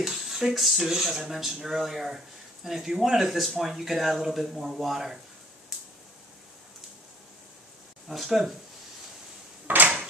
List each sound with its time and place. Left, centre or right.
0.0 s speech: centre
8.1 s speech: centre
9.7 s drawer open or close: right